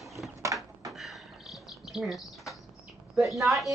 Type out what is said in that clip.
Come here. But not